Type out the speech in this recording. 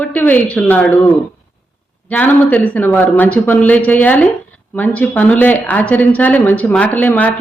కొట్టివేయుచున్నాడు. జ్ఞానము తెలిసిన వారు మంచి పనులే చేయాలి, మంచి పనులే ఆచరించాలి, మంచి మాటలే.